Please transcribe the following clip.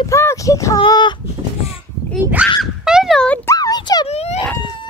Parky car. Hello,.